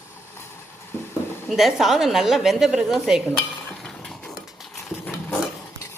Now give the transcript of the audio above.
இந்த சாதம் நல்லா வெந்த பிறகு தான் சேர்க்கணும்.